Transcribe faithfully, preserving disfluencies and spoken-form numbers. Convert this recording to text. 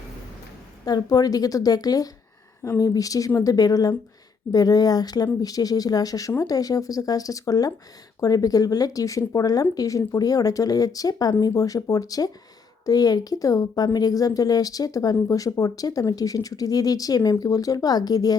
তারপর এদিকে তো দেখলে আমি বৃষ্টির মধ্যে বেরোলাম, বেরোয় আসলাম, বৃষ্টি এসে গেছিলো আসার সময়। তো এসে অফিসে কাজ টাজ করলাম, করে বিকেলবেলা টিউশন পড়ালাম। টিউশন পড়িয়ে ওরা চলে যাচ্ছে, পামি বসে পড়ছে। তো এই আর কি। তো পামির এক্সাম চলে আসছে, তো পামি বসে পড়ছে, তো আমি টিউশন ছুটি দিয়ে দিচ্ছি। ম্যামকে বলছি অল্প আগিয়ে দিয়ে।